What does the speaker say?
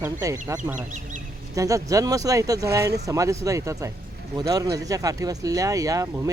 संत एकनाथ महाराज, ज्यांचा जन्मसुद्धा इथंच झाला आहे आणि समाधीसुद्धा इथंच आहे. गोदावरी नदीच्या काठी बसलेल्या या भूमी.